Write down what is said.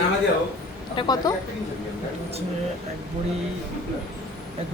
এটা কত? এটা হচ্ছে 1 ভরি।